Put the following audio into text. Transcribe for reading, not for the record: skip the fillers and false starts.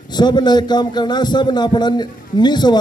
सब ने एक काम करना, सब ने अपना निस्वार्थ।